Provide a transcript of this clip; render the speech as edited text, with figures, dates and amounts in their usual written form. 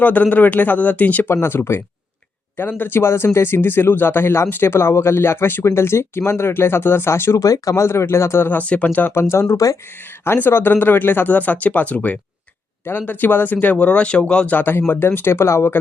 सर्वात दर भेटले 7350 रुपये. त्यानंतरची बाजार समिती आहे सिंधी सेलू, जात आहे लांब स्टेपल, आवक आलेली 1100 क्विंटलची. किमान दर भेटले 7600 रुपये, कमाल दर भेटले 7755 रुपये आणि सर्वात दर भेटले 7705 रुपये. त्यानंतरची बाजार समिती आहे वरोरा शेवगाव, जात आहे मध्यम स्टेपल, आवक.